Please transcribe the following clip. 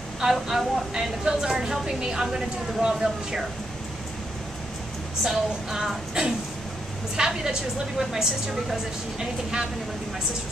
I want, and the pills aren't helping me, I'm going to do the raw milk cure. So I was happy that she was living with my sister, because if anything happened, it would be my sister's